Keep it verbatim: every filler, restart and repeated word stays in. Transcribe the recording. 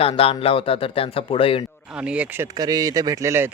कांदा आणला होता, तर त्यांचा पुढं आणि एक शेतकरी इथे भेटलेले आहेत.